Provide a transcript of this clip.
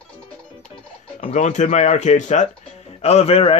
I'm going to my arcade set. Elevator.